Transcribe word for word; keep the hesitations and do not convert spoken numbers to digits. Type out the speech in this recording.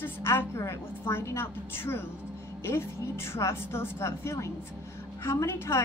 As accurate with finding out the truth if you trust those gut feelings. How many times